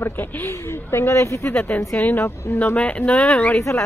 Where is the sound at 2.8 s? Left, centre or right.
Left.